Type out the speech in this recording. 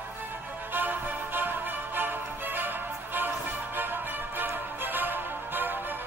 (no speech)